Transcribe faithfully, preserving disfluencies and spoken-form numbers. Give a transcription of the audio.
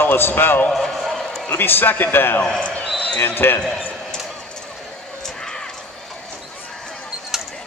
A spell. It'll be second down and ten.